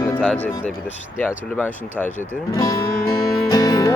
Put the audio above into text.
De tercih edilebilir. Diğer türlü ben şunu tercih ediyorum.